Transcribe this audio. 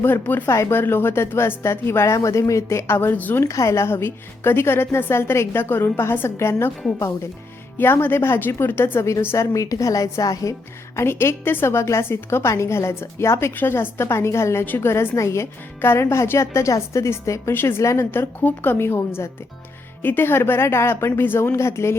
भरपूर फायबर, लोहतत्व असतात. हिवाळ्यामध्ये मिळते, आवर्जून खायला हवी. कधी करत नसाल तर एकदा करून पहा, सगळ्यांना खूप आवडेल. यामध्ये भाजीपुरतं चवीनुसार मीठ घालायचं आहे आणि 1 ते 1.25 ग्लास इतकं पाणी घालायचं. यापेक्षा जास्त पाणी घालण्याची गरज नाहीये, कारण भाजी आत्ता जास्त दिसते पण शिजल्यानंतर खूप कमी होऊन जाते. इथे हरभरा डाळ आपण भिजवून घातलेली.